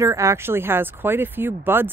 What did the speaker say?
Actually has quite a few buds.